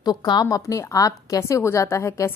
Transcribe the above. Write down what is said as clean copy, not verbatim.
तो काम अपने आप कैसे हो जाता है, कैसे।